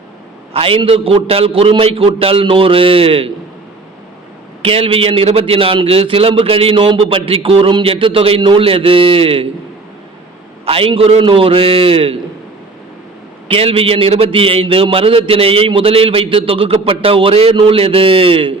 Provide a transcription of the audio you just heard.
5 கூட்டல் குறுமை கூட்டல் 100. கேள்வி எண் 24. சிலம்பு கழி நோன்பு பற்றி கூறும் எட்டு தொகை நூல் எது? ஐங்குறு நூறு. கேள்வி எண் 25. மருதத்திணையை முதலில் வைத்து தொகுக்கப்பட்ட ஒரே நூல் எது?